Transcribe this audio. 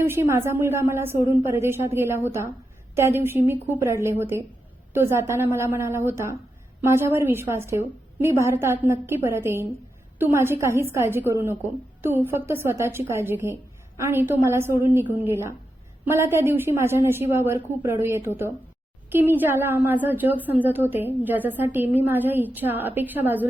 दिवशी माझा मुलगा मला सोडून परदेशात गेला होता, त्या दिवशी मी खूप रडले होते. तो जाताना मला म्हणाला होता, माझ्यावर विश्वास ठेव, मी भारतात नक्की परत येईन. तू माझी काहीच काळजी करू नको, तू फक्त स्वतःची काळजी घे. आणि तो मला सोडून निघून गेला. मला त्या दिवशी माझ्या नशिबावर खूप रडू येत होतं की मी ज्याला माझं जग समजत होते, ज्याच्यासाठी मी माझ्या इच्छा अपेक्षा बाजूला.